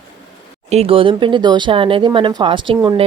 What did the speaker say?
ఈ గోధుమ పిండి దోశ అనేది మనం ఫాస్టింగ్ ఉండే